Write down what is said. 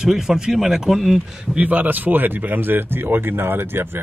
Höre ich von vielen meiner Kunden, wie war das vorher, die Bremse, die Originale, die Abwehr.